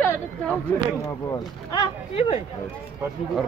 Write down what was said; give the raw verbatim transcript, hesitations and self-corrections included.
Ah, iwe.